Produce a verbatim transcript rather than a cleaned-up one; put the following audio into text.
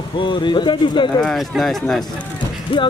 Nice, nice, nice.